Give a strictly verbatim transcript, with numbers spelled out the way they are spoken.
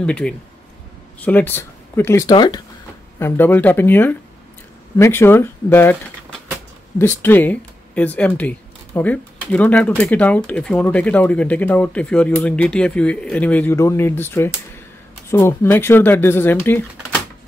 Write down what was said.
Between. So let's quickly start. I'm double tapping here. Make sure that this tray is empty. Okay, you don't have to take it out. If you want to take it out, you can take it out. If you are using D T F, you anyways you don't need this tray. So make sure that this is empty.